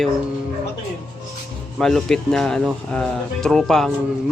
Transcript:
Yung malupit na ano, tropang.